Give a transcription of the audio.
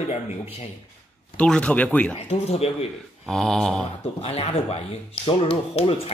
里边没有便宜，都是特别贵的。哎，都是特别贵的。哦，都俺俩这关系，小的时候好了穿。